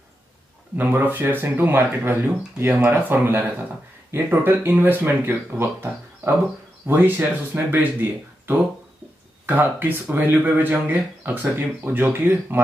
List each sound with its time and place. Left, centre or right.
0.7 s speech: right